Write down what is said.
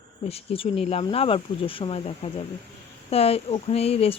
বেশি কিছু নিলাম না, আবার পুজোর সময় দেখা যাবে। তাই ওখানেই।